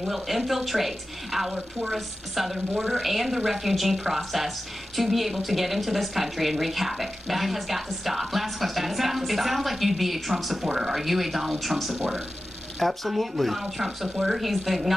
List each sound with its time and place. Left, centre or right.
0.0 s speech: centre